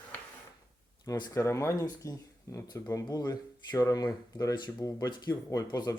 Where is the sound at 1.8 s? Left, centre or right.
Left.